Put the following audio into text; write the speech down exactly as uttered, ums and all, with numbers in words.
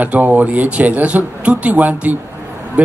Eccetera, sono tutti quanti.